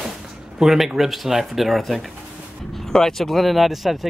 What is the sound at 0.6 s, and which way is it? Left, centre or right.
Speech, centre.